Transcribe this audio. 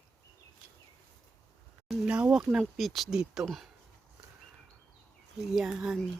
Lawak ng peach dito. Ayan.